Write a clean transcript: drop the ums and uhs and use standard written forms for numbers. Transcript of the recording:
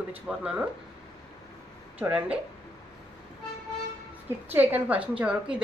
చూపించబోతున్నాను చూడండి, స్కిప్ చేయకండి ఫస్ట్ నుంచి వరకు. ఇది.